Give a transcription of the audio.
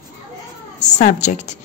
Subject.